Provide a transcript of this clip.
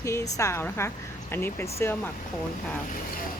พี่สาวนะคะ อันนี้เป็นเสื้อหมักโคลนค่ะ